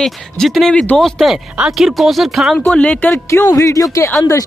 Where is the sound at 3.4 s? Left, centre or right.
Left.